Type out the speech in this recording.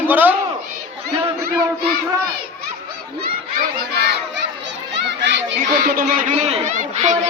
করো। কি করছো তোমরা এখানে?